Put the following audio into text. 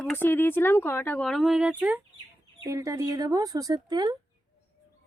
বসিয়ে দিয়েছিলাম, কড়াটা গরম হয়ে গেছে, তেলটা দিয়ে দেবো, সর্ষের তেল।